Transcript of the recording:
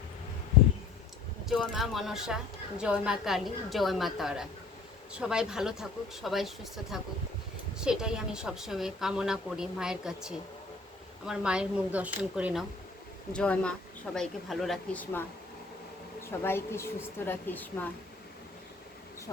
জয় মা মনসা, জয় মা কালী, জয় মা তারা। সবাই ভালো থাকুক, সবাই সুস্থ থাকুক, সেটাই আমি সবসময় কামনা করি মায়ের কাছে। আমার মায়ের মুখ দর্শন করে নাও। জয় মা, সবাইকে ভালো রাখিস মা, সবাইকে সুস্থ রাখিস মা।